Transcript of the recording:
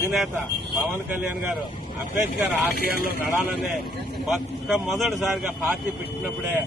అధినేత పవన్ కళ్యాణ్ గారు అంబేద్కర్ ఆశయాల్లో నడాలనే మొట్టమొదటిసారిగా పార్టీ పెట్టినప్పుడే.